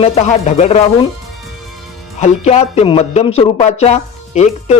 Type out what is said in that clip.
ढगाळ राहून हलक्या ते मध्यम स्वरूपाच्या 1 ते